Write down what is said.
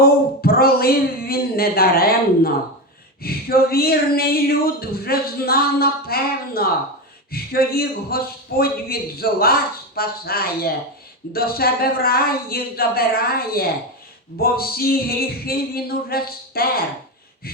Кров пролив він недаремно, що вірний люд вже зна напевно, що їх Господь від зла спасає, до себе в рай їх забирає, бо всі гріхи він уже стер.